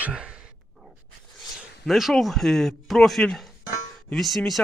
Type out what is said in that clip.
Знайшов профіль 80.